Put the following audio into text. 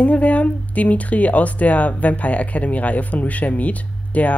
Single wäre. Dimitri aus der Vampire Academy-Reihe von Richelle Mead, der